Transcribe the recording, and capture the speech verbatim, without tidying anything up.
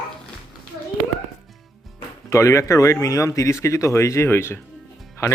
Trolley ব্যাগটার weight minimum তিরিশ KG তো হয়েছেই হয়েছে।